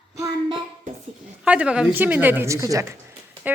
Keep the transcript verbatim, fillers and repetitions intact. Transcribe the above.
Pembe ve secret. Hadi bakalım kimin dediği Yeşil çıkacak, yeşil. çıkacak.